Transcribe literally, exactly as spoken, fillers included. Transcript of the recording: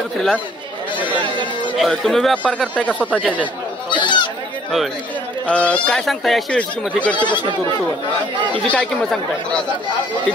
विक्रीला? होय, तुम्ही व्यापार करताय का स्वतःच्या ह्याच्यात? होय. अं, काय सांगताय या शेळीची किंमत? इकडचे प्रश्न करू सुरुवात. हिची काय किंमत सांगताय?